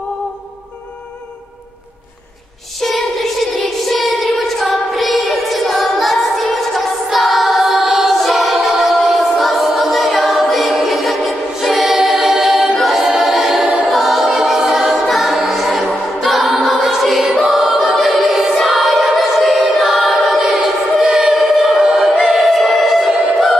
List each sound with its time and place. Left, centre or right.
2.8 s a sound: centre
13.8 s choir: centre
21.8 s choir: centre
22.3 s music: centre